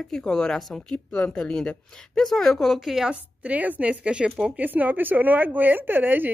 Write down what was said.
Que coloração, que planta linda. Pessoal, eu coloquei as três nesse cachepô, porque senão a pessoa não aguenta, né, gente?